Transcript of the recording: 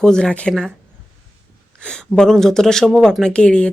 খোঁজ রাখে না, বরং যতটা সম্ভব আপনাকে এড়িয়ে।